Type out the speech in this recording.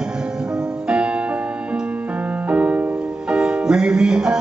Maybe.